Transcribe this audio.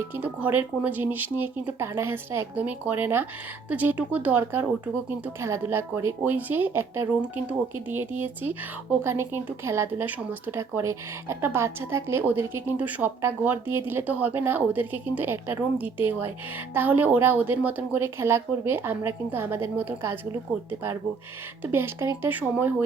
কিন্তু ঘরের কোনো জিনিস নিয়ে কিন্তু টানা হেঁচড়া একদমই করে না। তো যেটুকু দরকার ওটুকু কিন্তু খেলাধুলা করে। ওই যে একটা রুম কিন্তু ওকে দিয়ে দিয়েছি, ওখানে কিন্তু খেলাধুলা সমস্তটা করে। একটা বাচ্চা থাকলে ওদেরকে কিন্তু সবটা ঘর দিয়ে দিলে তো হবে না, ওদেরকে কিন্তু একটা রুম দিতে হয়, তাহলে ওরা ওদের মতন করে খেলা করবে, আমরা কিন্তু আমাদের মতন কাজগুলো করতে পারবো। তো বেশ খানিকটা সময় হয়ে।